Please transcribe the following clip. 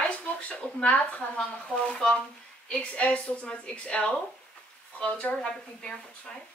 Iceboxen op maat gaan hangen. Gewoon van XS tot en met XL. Of groter, heb ik niet meer volgens mij.